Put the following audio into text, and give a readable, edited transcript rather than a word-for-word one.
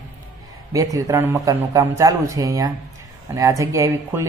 2થી 3 મકાનનું કામ ચાલુ છે અહીંયા. અને આ જગ્યા એવી ખુલ્લી.